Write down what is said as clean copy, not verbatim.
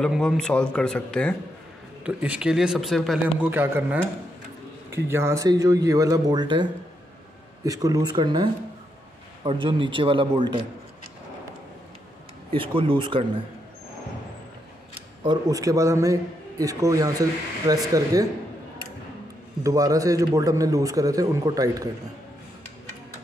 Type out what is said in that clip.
Problem को हम solve कर सकते हैं। तो इसके लिए सबसे पहले हमको क्या करना है कि यहाँ से जो ये वाला बोल्ट है इसको लूज़ करना है और जो नीचे वाला बोल्ट है इसको लूज़ करना है, और उसके बाद हमें इसको यहाँ से प्रेस करके दोबारा से जो बोल्ट हमने लूज़ करे थे उनको टाइट करना है।